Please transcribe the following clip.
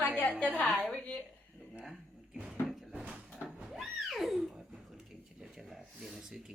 จะถ่ายเมื่อกี้ ลูกนะมันเก่งเฉลียวฉลาดนะคะขอให้เป็นคนเก่งเฉลียวฉลาดเรียนหนังสือเก่ง.